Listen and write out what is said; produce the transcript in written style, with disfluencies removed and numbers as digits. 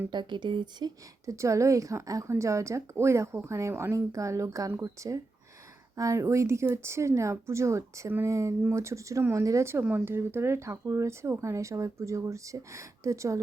কেটে দিচ্ছি। তো চলো এখন যাওয়া যাক। ওই দেখো ওখানে অনেক লোক গান করছে। আর ওই দিকে হচ্ছে না পুজো হচ্ছে, মানে ছোটো ছোটো মন্দির আছে, ও মন্দিরের ভিতরে ঠাকুর রয়েছে, ওখানে সবাই পুজো করছে। তো চলো।